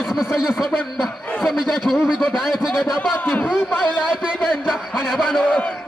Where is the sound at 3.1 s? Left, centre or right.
Left.